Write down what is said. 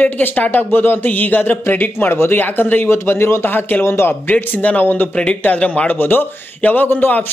ಡೇಟ್ಗೆ start ಆಗ್ಬೋದು ಅಂತ ಈಗಾದ್ರೆ predict ಮಾಡ್ಬೋದು. ಯಾಕಂದ್ರೆ ಇವತ್ತು ಬಂದಿರುವಂತಹ ಕೆಲವೊಂದು ಅಪ್ಡೇಟ್ಸ್ ಇಂದ ನಾವೊಂದು ಪ್ರೆಡಿಕ್ಟ್ ಆದ್ರೆ ಮಾಡ್ಬೋದು. ಯಾವಾಗೊಂದು.